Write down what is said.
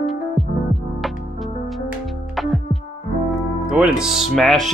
Go ahead and smash